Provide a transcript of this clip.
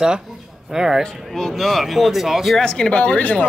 Huh? All right. Well, no, I mean, that's awesome. You're asking about the original.